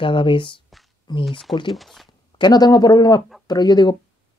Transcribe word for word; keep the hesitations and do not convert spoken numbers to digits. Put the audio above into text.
Cada vez mis cultivos. Que no tengo problema, pero yo digo,